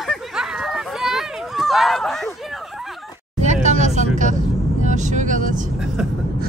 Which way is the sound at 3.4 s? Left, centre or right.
Right.